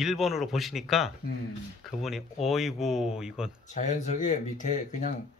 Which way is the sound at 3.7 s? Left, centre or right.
Left.